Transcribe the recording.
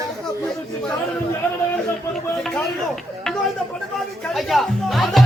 இதற்கு காரணம் யாரடா இந்த படுபாவி? காரணம் இதோ இந்த படுபாவி. ஐயா.